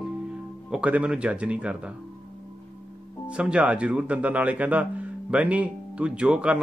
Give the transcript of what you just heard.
اوہ کدے مینوں جج نہیں کردا، سمجھا ضرور دیندا، نالے کہندا، بینی توں جو کرنا۔